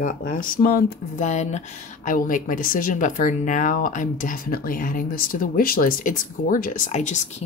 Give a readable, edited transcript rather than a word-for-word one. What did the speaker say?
Got last month, then I will make my decision. But for now, I'm definitely adding this to the wish list. It's gorgeous. I just can't.